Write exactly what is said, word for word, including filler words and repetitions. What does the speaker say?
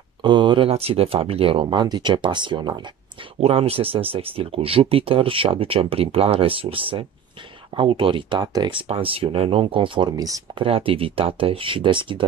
Relații de familie romantice, pasionale. Uranus este în sextil cu Jupiter și aduce în prim plan resurse, autoritate, expansiune, nonconformism, creativitate și deschidere.